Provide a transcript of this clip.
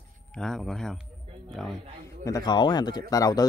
Đó, bà con thấy không? Rồi người ta khổ, người ta đầu tư.